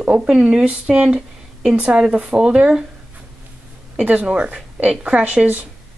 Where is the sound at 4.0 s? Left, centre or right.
Centre.